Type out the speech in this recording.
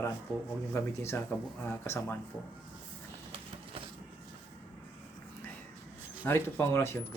Paraan po. Huwag niyong gamitin sa kasamaan po. Narito po ang orasyon po.